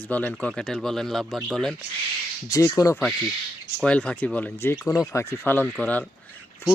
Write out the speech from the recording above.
বলেন, ককাটেল বলেন, লাভবার্ড বলেন, যে কোনো পাখি, কয়েল পাখি বলেন, যে কোনো পাখি পালন করার।